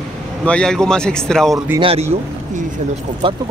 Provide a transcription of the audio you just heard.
No hay algo más extraordinario y se los comparto.